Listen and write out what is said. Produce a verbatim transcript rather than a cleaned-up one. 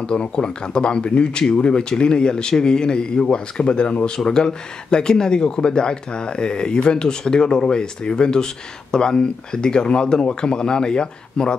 Doono kulankan dabcan Bonucci iyo weliba Chiellini ayaa la sheegayay inay iyagu wax iska bedelaan, waa suuragal, laakiin naadiga kubadda cagta ee Juventus xidigo dhowr bay haysta. Juventus dabcan xidiga Ronaldona waa ka maqnaanaya.